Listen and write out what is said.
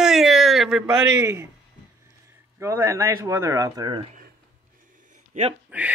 Year, everybody. All that nice weather out there. Yep.